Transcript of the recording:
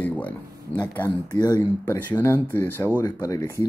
Y bueno, una cantidad impresionante de sabores para elegir.